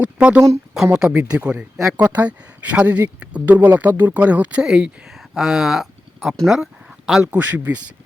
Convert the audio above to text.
উৎপাদন ক্ষমতা বৃদ্ধি করে। এক কথায় শারীরিক দুর্বলতা দূর করে হচ্ছে এই আপনার আলকুশি বীজ।